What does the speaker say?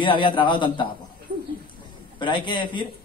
Vida había tragado tanta agua. Pero hay que decir